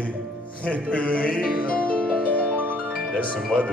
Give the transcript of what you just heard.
Et puis rire. Laisse-moi.